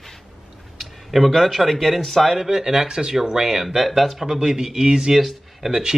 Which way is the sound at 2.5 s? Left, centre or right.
Centre.